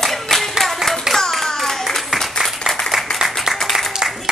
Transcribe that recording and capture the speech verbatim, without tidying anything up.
Give him a big round of applause.